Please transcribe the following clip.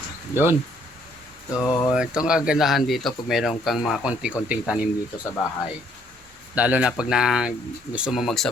Yun. So, itong kagandahan dito pag meron kang mga konti-konting tanim dito sa bahay. Lalo na pag gusto mo.